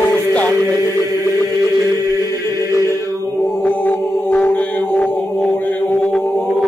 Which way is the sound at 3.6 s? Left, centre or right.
Left.